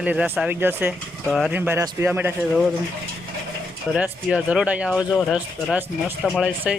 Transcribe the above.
રસ આવી ગયો છે, તો અરવિંદભાઈ રસ પીવા માંડ્યા છે. જોવો તમે, તો રસ પીવા જરૂર અહીંયા આવજો. રસ મસ્ત મળે છે.